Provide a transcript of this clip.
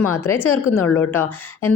മാത്രമേ ചേർക്കുന്നുള്ളൂ കേട്ടോ.